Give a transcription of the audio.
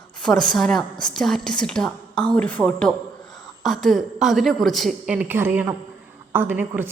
Farsana status ഇട്ട ആ ഒരു ഫോട്ടോ, അതിനെക്കുറിച്ച് എനിക്കറിയണം. അതിനെക്കുറിച്ച്.